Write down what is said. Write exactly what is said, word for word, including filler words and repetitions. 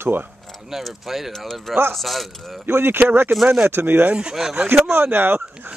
Tour? I've never played it. I live right Well, beside it, though. You, well, you can't recommend that to me then. Well, Come on now.